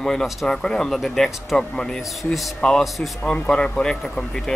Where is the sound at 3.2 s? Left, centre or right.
Centre.